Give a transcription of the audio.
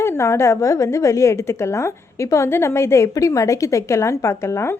நாடாவை வந்து வெளியே எடுத்துக்கலாம். இப்போ வந்து நம்ம இதை எப்படி மடக்கி தைக்கலான்னு பார்க்கலாம்.